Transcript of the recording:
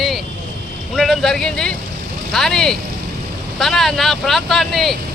ఉండడం జరిగింది. కానీ నా ప్రాంతాన్ని